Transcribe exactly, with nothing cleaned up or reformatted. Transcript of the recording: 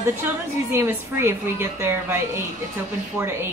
The Children's Museum is free if we get there by eight. It's open four to eight.